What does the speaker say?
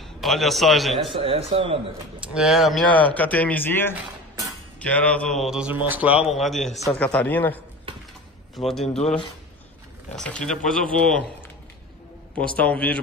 Olha só, gente. Essa anda, É a minha KTMzinha, que era dos irmãos Claumon, lá de Santa Catarina. Piloto de enduro. Essa aqui depois eu vou postar um vídeo.